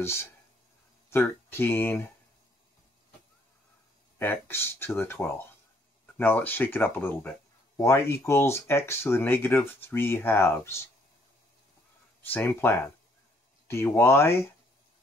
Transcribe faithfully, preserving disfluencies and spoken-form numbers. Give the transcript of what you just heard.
Is thirteen x to the twelfth. Now let's shake it up a little bit. Y equals x to the negative three halves. Same plan. Dy.